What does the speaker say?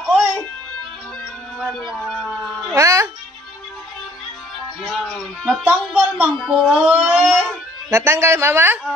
Oy! Wala. Ha? No. Natanggal man ko, oy. Natanggal, mama?